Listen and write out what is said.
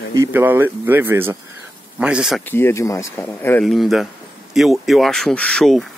E pela leveza. Mas essa aqui é demais, cara. Ela é linda. Eu acho um show.